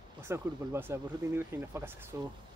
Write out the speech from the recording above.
Wasaan ku yidhi, bal baasabooradiini wixiina fagaska soo.